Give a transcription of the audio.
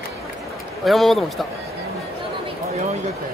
あ、山本も来た。あ、山見が来た。